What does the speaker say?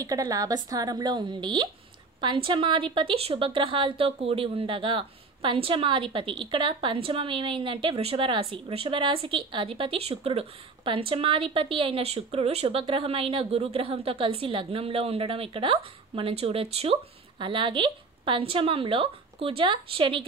ఇక్కడ లాభస్థానంలో ఉండి పంచమాధిపతి శుభగ్రహాలతో కూడి ఉండగా, పంచమాధిపతి ఇక్కడ పంచమం ఏమైందంటే వృషభ రాశి, వృషభ రాశికి అధిపతి శుక్రుడు, పంచమాధిపతి అయిన శుక్రుడు శుభగ్రహమైన గురుగ్రహంతో కలిసి లగ్నంలో ఉండడం ఇక్కడ మనం చూడొచ్చు. అలాగే పంచమంలో కుజ శని.